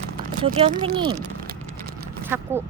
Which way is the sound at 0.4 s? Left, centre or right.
Centre.